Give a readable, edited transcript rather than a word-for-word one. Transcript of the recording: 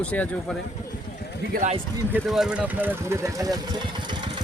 বসে আছে ওপারে। বিকেল আইসক্রিম খেতে পারবেন আপনারা, ঘুরে দেখা যাচ্ছে।